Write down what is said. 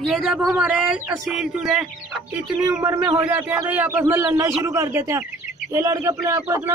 ये जब हमारे असील चूजे इतनी उम्र में हो जाते हैं तो ये आपस में लड़ना शुरू कर देते हैं। ये लड़के अपने आप को इतना।